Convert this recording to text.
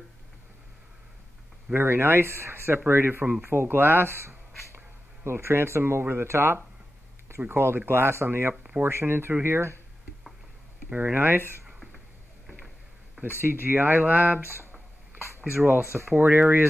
Very nice, separated from full glass. Little transom over the top. So we call the glass on the upper portion in through here. Very nice. The CGI labs. These are all support areas.